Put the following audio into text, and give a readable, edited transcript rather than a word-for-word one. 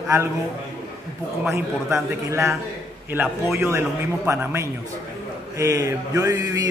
Algo un poco más importante, que es el apoyo de los mismos panameños. Yo he vivido